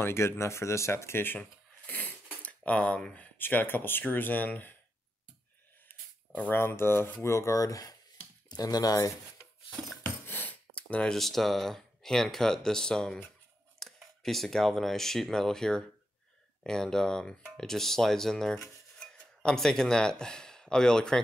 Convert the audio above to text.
Plenty good enough for this application. Just got a couple screws in around the wheel guard, and then I just hand cut this piece of galvanized sheet metal here, and it just slides in there. I'm thinking that I'll be able to crank